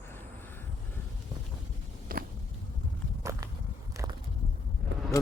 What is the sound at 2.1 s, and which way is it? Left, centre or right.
Biting, right.